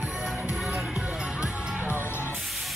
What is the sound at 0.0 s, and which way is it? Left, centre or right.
Music, centre.